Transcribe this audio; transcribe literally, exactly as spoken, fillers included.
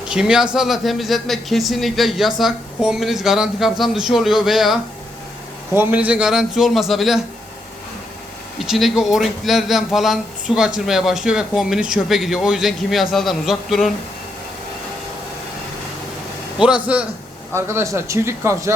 Kimyasalla temizletmek kesinlikle yasak. Kombiniz garanti kapsam dışı oluyor veya kombinizin garantisi olmasa bile içindeki o-ringlerden falan su kaçırmaya başlıyor ve kombiniz çöpe gidiyor. O yüzden kimyasaldan uzak durun. Burası arkadaşlar çiftlik kavşağı.